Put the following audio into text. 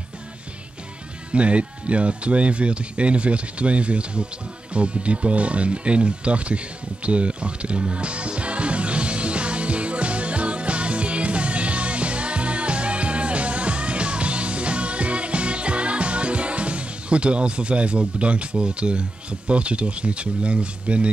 Nee, ja, 42, 41, 42 op de open diepal en 81 op de 8 elementen. Goed, de Alpha 5 ook bedankt voor het rapportje. Het was niet zo'n lange verbinding.